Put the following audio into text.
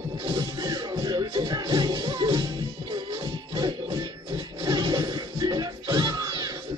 The fear out there is tangible. See that?